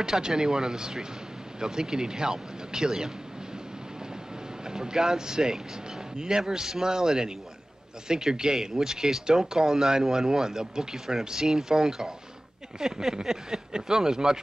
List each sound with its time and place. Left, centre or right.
0.0 s speech: right
4.6 s speech: right